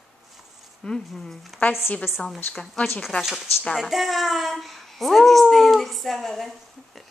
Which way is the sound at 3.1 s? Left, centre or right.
Left.